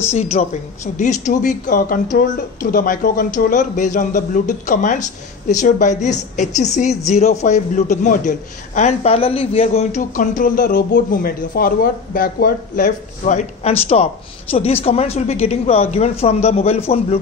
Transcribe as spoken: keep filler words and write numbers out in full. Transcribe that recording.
Seed dropping. So these two be uh, controlled through the microcontroller based on the Bluetooth commands received by this H C zero five Bluetooth module. And parallelly we are going to control the robot movement, the forward, backward, left, right and stop. So these commands will be getting uh, given from the mobile phone Bluetooth.